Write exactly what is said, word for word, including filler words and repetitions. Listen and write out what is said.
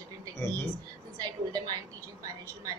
Techniques. Since I told them I am teaching financial management.